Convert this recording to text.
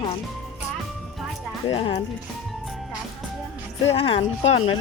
หาร ซื้ออาหาร ซื้ออาหารป้อนหน่อย.